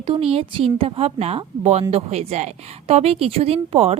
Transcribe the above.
নিয়ে চিন্তাভাবনা বন্ধ হয়ে যায়। তবে কিছুদিন পর।